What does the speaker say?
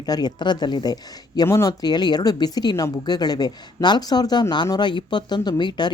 ಎತ್ತರದಲ್ಲಿದೆ. ಯಮುನೋತ್ರಿಯಲ್ಲಿ ಎರಡು ಬಿಸಿಲಿನ ಬುಗ್ಗೆಗಳಿವೆ. 4421 ಮೀಟರ್.